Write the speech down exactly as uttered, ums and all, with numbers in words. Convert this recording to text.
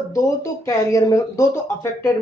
दो तो कैरियर में, दो तो अफेक्टेड।